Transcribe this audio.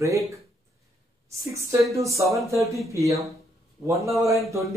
Break. 6:10 to 7:30 p.m., 1 hour and 20.